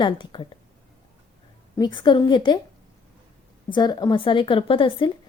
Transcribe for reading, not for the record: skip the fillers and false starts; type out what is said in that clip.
लाल तिखट. मिक्स करून घेते. जर मसाले करपत असतील.